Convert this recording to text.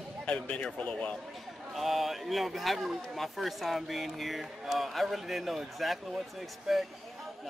Haven't been here for a little while. You know, having my first time being here, I really didn't know exactly what to expect.